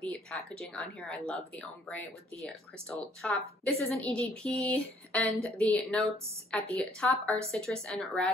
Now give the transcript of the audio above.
The packaging on here, I love the ombre with the crystal top. This is an EDP, and the notes at the top are citrus and